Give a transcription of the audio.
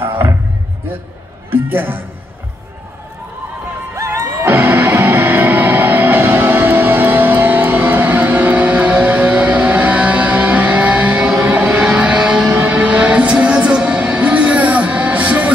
How it began. Put your hands up in the air. Show